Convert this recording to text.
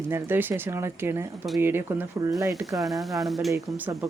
ഇന്നലത്തെ വിശേഷങ്ങളൊക്കെയാണ്. അപ്പോൾ വീഡിയോ ഒക്കെ ഒന്ന് ഫുള്ളായിട്ട് കാണുക. കാണുമ്പോൾ ലൈക്കും സബൊക്കെ.